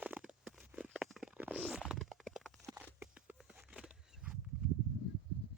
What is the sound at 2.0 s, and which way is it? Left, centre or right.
Stomach rumble, centre.